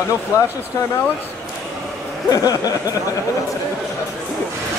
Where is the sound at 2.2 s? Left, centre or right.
Left.